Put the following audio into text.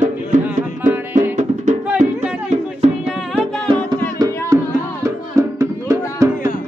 کوئی چن خوشیاں دا چڑھیا۔